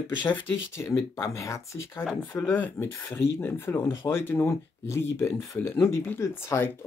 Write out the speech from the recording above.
Beschäftigt mit Barmherzigkeit in Fülle, mit Frieden in Fülle und heute nun Liebe in Fülle. Nun, die Bibel zeigt